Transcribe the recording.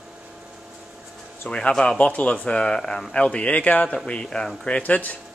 So we have our bottle of LB agar that we created.